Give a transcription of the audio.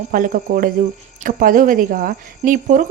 పలకకూడదు. ఇక పదవదిగా, నీ పొరుగు.